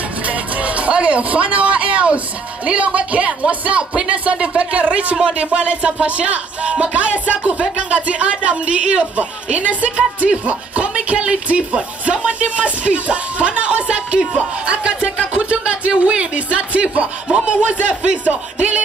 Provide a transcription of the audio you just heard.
Okay, mfana wa Els Lilongwe Gang, what's up? Inesa ndiveke Richmond ibwaleta pasha makaya sakuveka ngati Adam ndi Eva. Ine sikadiva comically diva zomwe ndi maspita fana osagiva akateka kutu ngati widi sativa mumuwuze fizo ndili.